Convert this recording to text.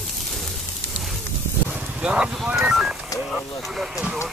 Canımızı kolay gelsin. Eyvallah.